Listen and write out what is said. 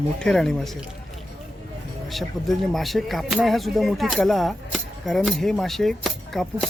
मोठे राणी मासे आहेत. अशा पद्धतीने मासे कापणं ह्या सुद्धा मोठी कला, कारण हे मासे कापूक.